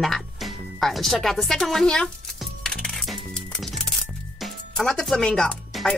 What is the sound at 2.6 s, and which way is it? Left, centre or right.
Music, left.